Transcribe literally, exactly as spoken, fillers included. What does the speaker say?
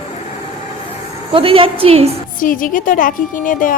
কোথায় যাচ্ছিস? শ্রীজিকে তো রাখি কিনে দেওয়া।